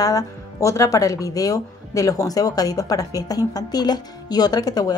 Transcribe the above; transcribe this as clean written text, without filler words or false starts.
Otra para el video de los 11 bocaditos para fiestas infantiles y otra que te voy a